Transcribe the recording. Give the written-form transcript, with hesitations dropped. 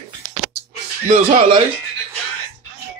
Mills Highlight.